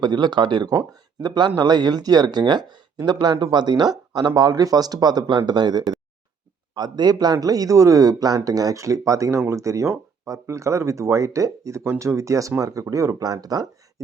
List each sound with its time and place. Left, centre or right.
0.0 s speech: right
0.8 s speech: right